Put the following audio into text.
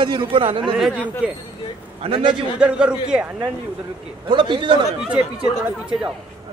जी रुको ना, अनन्या जी रुकिए, अनन्या जी उधर उधर रुकिए, अनन्या जी उधर रुकिए, थोड़ा पीछे जाओ, पीछे पीछे थोड़ा पीछे जाओ।